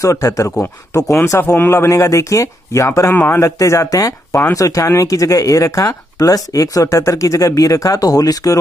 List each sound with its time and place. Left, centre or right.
0.0 s speech: left